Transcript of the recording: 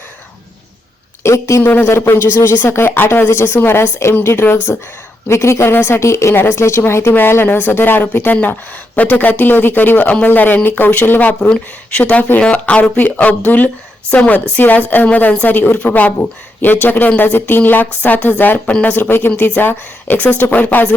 1/3/2025 रोजी सकाळी 8 वाजेच्या सुमारास MD drugs विक्री करण्यासाठी येणार असल्याची माहिती मिळाल्यानं सदर आरोपी त्यांना पथकातील अधिकारी व अंमलदार यांनी कौशल्य वापरून शताफीनं आरोपी अब्दुल समद सिराज अहमद अन्सारी उर्फ बाबू याच्याकडे अंदाजे 3,07,050 रुपये किमतीचा 61.5.